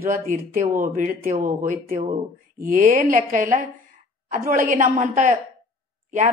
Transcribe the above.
ಇರ್ತೇವೋ ಬಿಡ್ತೇವೋ ಹೋಯ್ತೇವೋ ಏನು ಲೆಕ್ಕ ಇಲ್ಲ. ಅದರೊಳಗೆ ನಮ್ಮಂಥ ಯಾರು.